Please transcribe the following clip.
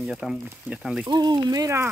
Ya están listos. Mira.